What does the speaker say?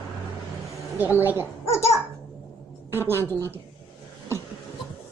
Iki mulai ke. Ucuk. Arep nyanti aduh.